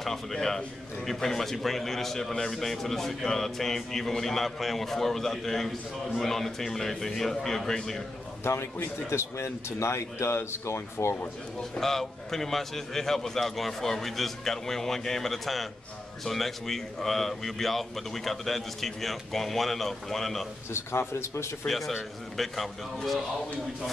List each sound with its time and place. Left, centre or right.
0.0 s a man's voice: centre
8.5 s speech: left
11.8 s a man's voice: centre
20.7 s speech: left
21.6 s speech: centre